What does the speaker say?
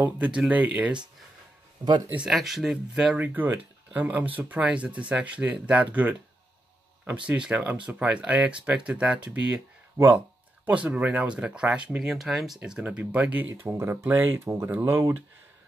The delay is, but it's actually very good. I'm surprised that it's actually that good. I'm surprised. I expected that to be, well, possibly right now it's gonna crash a million times. It's gonna be buggy. It won't gonna play. It won't gonna load.